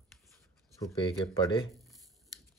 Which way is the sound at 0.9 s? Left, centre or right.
Centre.